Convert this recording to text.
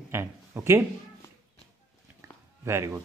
N. Okay, very good.